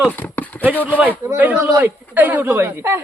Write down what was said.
এই যে উঠলো ভাই, এই যে উঠলো ভাই, এই যে উঠলো ভাই।